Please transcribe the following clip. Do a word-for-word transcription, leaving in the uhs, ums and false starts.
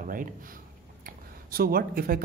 Right? So what if I